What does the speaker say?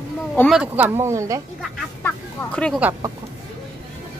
엄마도 그거 안 먹는데? 이거 아빠 거. 그래, 그거 아빠 거.